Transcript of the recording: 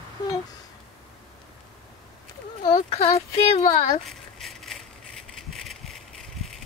O kafe var.